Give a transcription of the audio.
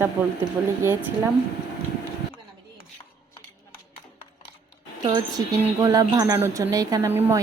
বলতে ভুলে গিয়েছিলাম। তো চিকেনগুলো বানানোর জন্য এখানে আমি।